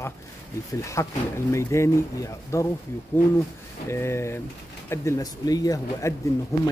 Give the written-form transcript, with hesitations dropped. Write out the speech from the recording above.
في الحقل الميداني يقدروا يكونوا قد المسؤولية وقد ان هم.